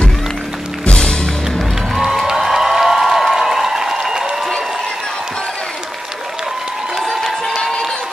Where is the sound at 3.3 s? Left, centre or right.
Centre.